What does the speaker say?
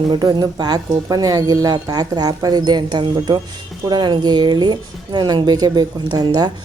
ಅಂದ್ಬಿಟ್ಟು, ಇನ್ನೂ ಪ್ಯಾಕ್ ಓಪನ್ನೇ ಆಗಿಲ್ಲ, ಪ್ಯಾಕ್ ರ್ಯಾಪರ್ ಇದೆ ಅಂತ ಅಂದ್ಬಿಟ್ಟು ಕೂಡ ನನಗೆ ಹೇಳಿ ನಂಗೆ ಬೇಕೇ ಬೇಕು ಅಂತ ಅಂದ.